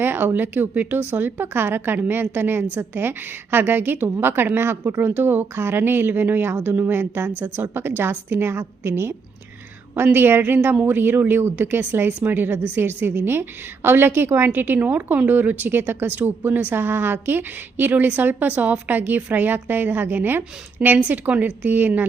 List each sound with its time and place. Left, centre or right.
0.0 s a woman's voice: right